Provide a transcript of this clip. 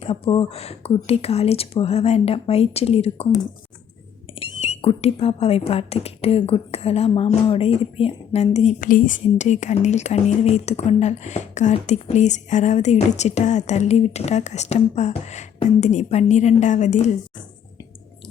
அப்போ குட்டி காலேஜ் போக வேண்டாம். வயிற்றில் இருக்கும் குட்டி பாப்பாவை பார்த்துக்கிட்டு குட் கேர்ளா மாமாவோட இருப்பியா? நந்தினி ப்ளீஸ் என்று கண்ணில் கண்ணீர் வைத்து கொண்டாள். கார்த்திக் ப்ளீஸ், யாராவது இடிச்சிட்டா தள்ளி விட்டுட்டா கஷ்டம்பா. நந்தினி 12வதில்.